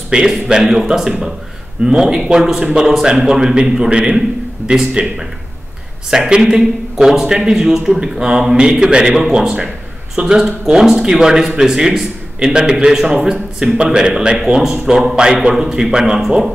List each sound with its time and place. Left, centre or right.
0.1 s a man's voice: centre
6.0 s a man's voice: centre